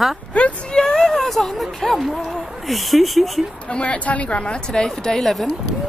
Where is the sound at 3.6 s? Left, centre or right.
Left.